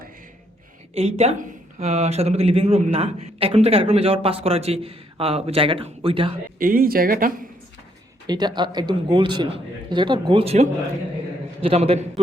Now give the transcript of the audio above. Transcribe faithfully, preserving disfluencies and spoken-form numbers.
এইটা সাধারণত living room না, এক রুম থেকে আরেক রুমে যাওয়ার পাস করার যে জায়গাটা ওইটা। এই জায়গাটা এইটা একদম গোল ছিল, এই জায়গাটা গোল ছিল, যেটা আমাদের।